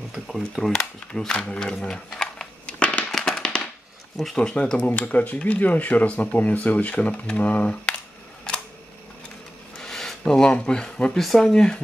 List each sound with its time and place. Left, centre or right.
0.6 s speech: centre
2.0 s a sound: centre
2.6 s crushing: centre
3.1 s firecracker: centre
4.4 s speech: centre
4.7 s speech: left
9.8 s rub: centre
11.1 s speech: centre